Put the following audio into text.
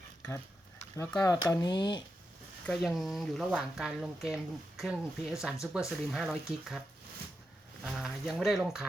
ครับ แล้วก็ตอนนี้ ก็ยังอยู่ระหว่างการลงเกมเครื่อง PS3 Super Slim 500 กิกครับ ยังไม่ได้ลงขาย